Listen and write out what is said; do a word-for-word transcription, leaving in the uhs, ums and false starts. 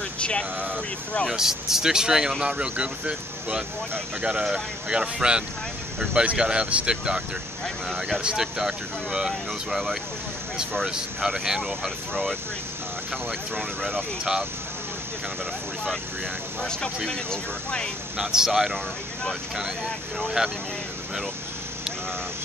Uh, you know, stick stringing, I'm not real good with it, but I, I got a I got a friend. Everybody's got to have a stick doctor. And, uh, I got a stick doctor who uh, knows what I like as far as how to handle, how to throw it. Uh, I kind of like throwing it right off the top, you know, kind of at a forty-five degree angle, not completely over, not sidearm, but kind of, you know, happy medium in the middle. Uh,